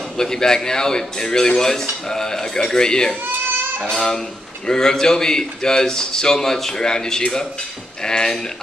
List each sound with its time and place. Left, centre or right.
0.2 s a man's voice: centre